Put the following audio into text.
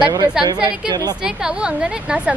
But സംസാരിക്കാൻ mistake ആവും, അങ്ങനെ ഞാൻ.